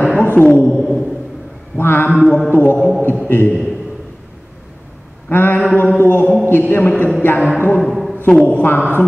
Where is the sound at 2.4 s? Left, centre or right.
Left.